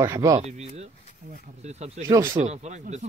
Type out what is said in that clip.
مرحبا. شنو خصو؟